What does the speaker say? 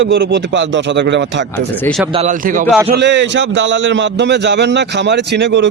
গরু প্রতি 5-10 হাজার করে আমার থাকতেছে। আচ্ছা, এইসব দালাল থেকে আসলে এইসব দালালের মাধ্যমে যাবেন না, খামারে চিনে গরু।